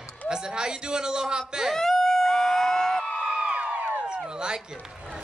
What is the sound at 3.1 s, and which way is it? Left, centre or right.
Crowd, right.